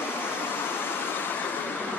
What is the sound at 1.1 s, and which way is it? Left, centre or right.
Train, left.